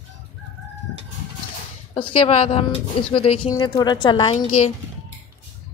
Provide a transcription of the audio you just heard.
उसके बाद हम इसको देखेंगे, थोड़ा चलाएंगे।